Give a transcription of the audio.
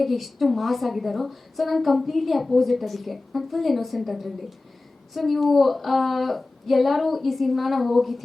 ಎಷ್ಟು mass ಆಗಿದ್ದಾರೋ, so ನಾನು completely opposite ಅದಕ್ಕೆ. ನಾನು ಫುಲ್ ಇನ್ನೋಸೆಂಟ್ ಅದರಲ್ಲಿ. ಸೊ ನೀವು ಎಲ್ಲರೂ ಈ ಸಿನಿಮಾನ ಹೋಗಿ.